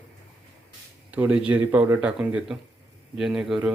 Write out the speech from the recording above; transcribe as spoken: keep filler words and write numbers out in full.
थोडी जिरी पावडर टाकून घेतो, जेणेकरून.